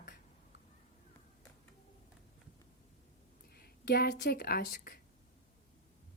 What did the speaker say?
Gerçek aşk.